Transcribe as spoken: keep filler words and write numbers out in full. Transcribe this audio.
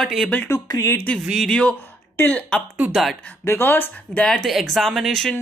Able to create the video till up to that, because there the examination.